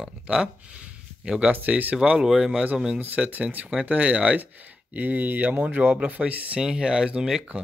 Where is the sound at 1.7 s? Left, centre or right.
Centre.